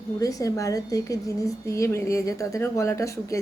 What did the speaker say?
ঘুরে সে বাইরের থেকে জিনিস দিয়ে বেরিয়ে যায়, তাদেরও গলাটা শুকিয়ে।